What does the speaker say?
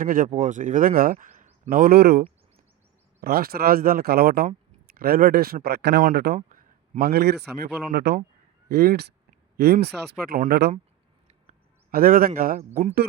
చెప్పుకోవచ్చు. ఈ విధంగా నవులూరు రాష్ట్ర రాజధానులు కలవటం, రైల్వే స్టేషన్ ప్రక్కనే ఉండటం, మంగళగిరి సమీపంలో ఉండటం, ఎయిమ్స్ హాస్పిటల్ ఉండటం, అదేవిధంగా గుంటూరు.